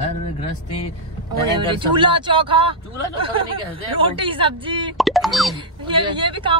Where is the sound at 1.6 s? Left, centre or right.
Centre.